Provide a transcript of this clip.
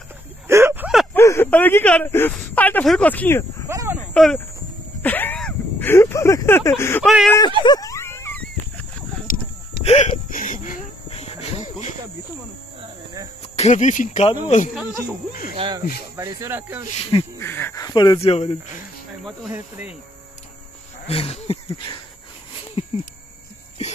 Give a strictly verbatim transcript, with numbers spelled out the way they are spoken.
Olha aqui, cara. Ai, tá fazendo cosquinha. Para, mano. Olha. Para, cara. Olha aí. Arrancou minha cabeça, mano. Cara, bem fincado, mano. É, apareceu na câmera. Apareceu, apareceu. Aí bota um refrão.